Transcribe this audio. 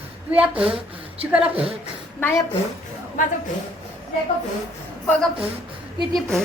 तुया शिकला माया माझं बघ किती.